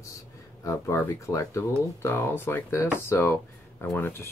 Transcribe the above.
Of Barbie collectible dolls like this, so I wanted to